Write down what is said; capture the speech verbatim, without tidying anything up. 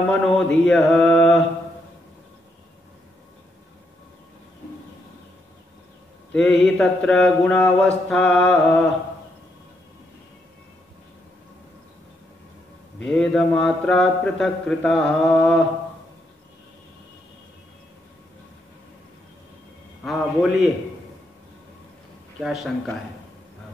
मनोधियः। ते हि तत्र गुणावस्था भेदमात्रात् पृथक् कृताः। हाँ बोलिए, क्या शंका है?